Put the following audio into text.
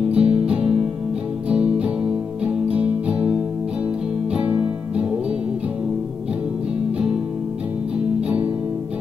(no speech)